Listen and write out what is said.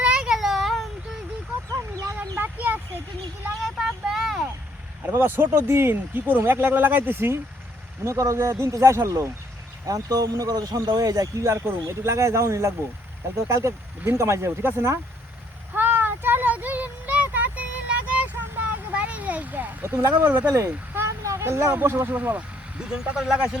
হয়ে গেল, এখন তুই দি কতখানি লাগান বাকি আছে, তুমি কি লাগাই পারবে? আরে বাবা, ছোট দিন কি করুম, একলা একলা লাগাইতেছি। মনে করো যে দিন তো যাই সারলো, এখন তো মনে করো যে সন্ধ্যা হয়ে যায়, কি আর করুম, একটু লাগাই যাওনি লাগবো। কালকে কালকে দিন কামাই যাবো, ঠিক আছে না? হ্যাঁ চলো দুজন মিলে তাড়াতাড়ি লাগাই সন্ধ্যা আগে বাড়ি যাই গে। ও তুমি লাগাতে পারবে তাহলে? হ্যাঁ, আমি লাগাই। তাহলে লাগা, বসো বসো বসো বাবা, দুজন তাড়াতাড়ি লাগাইছে।